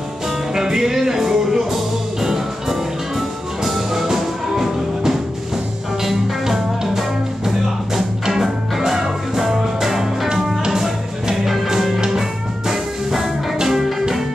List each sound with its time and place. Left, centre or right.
0.6 s music: centre